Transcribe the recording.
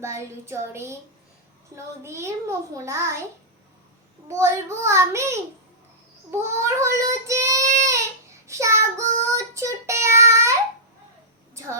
বালুচরে নদীর মোহনায় বলবো আমি, ভোর হলো যে সাগর ছুটে আয়।